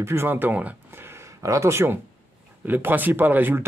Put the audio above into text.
Depuis 20 ans, là. Alors attention, le principal résultat